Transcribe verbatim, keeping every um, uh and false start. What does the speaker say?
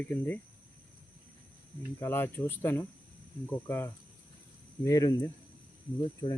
దొరికింది. ఇంకా అలా చూస్తాను, ఇంకొక వేరుంది, ఇదిగో చూడండి.